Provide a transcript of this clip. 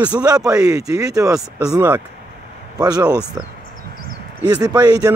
Сюда поедете, видите, у вас знак, пожалуйста. Если поедете